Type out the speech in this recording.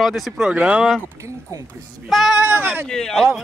Desse programa. Por que ele não compra esses bichos? Olha lá.